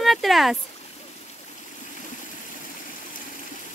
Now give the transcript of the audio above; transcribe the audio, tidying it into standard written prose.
Atrás.